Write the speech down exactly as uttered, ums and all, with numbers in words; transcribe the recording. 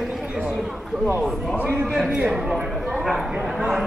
See you in a bit.